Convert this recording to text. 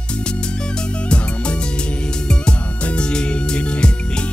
Mama G, Mama G, you can't be.